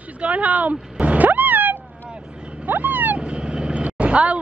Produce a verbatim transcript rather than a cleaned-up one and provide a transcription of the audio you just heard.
She's going home. Come on. Come on. I